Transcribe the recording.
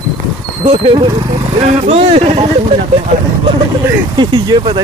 ये पता।